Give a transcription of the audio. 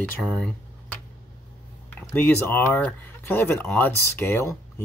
Turn. These are kind of an odd scale.